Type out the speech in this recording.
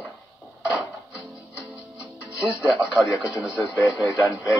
Siz de akaryakıtınızı BP'den.